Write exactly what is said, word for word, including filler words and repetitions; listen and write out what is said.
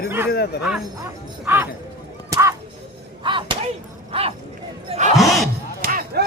ఆ.